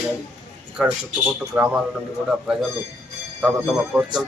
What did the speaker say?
ఇక్కడ చుట్టుముట్టు గ్రామాల నుండి కూడా ప్రజలు తమ తమ కోరికలు.